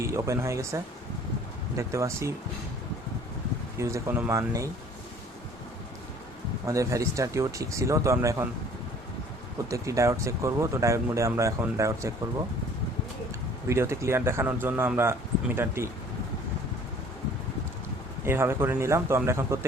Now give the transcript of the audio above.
Open হয়ে গেছে, দেখতে পাচ্ছি ফিউজে কোনো মান নেই। আমাদের ভ্যারিস্টারটিও ঠিক ছিল। তো আমরা এখন প্রত্যেকটি ডায়োড চেক করব। তো ডায়োড মোডে আমরা এখন ডায়োড চেক করব। ভিডিওতে ক্লিয়ার দেখানোর জন্য আমরা মিটারটি এভাবে করে নিলাম। তো আমরা এখন প্রত্যেক